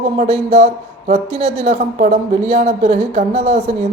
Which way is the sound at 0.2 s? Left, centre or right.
Right.